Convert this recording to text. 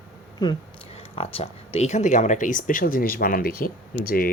আচ্ছা, তো এখান থেকে আমরা একটা স্পেশাল জিনিস বানান দেখি যে।